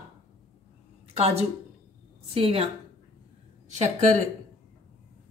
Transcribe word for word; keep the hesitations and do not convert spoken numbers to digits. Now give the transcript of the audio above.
काजू, सेवियाँ, शक्कर।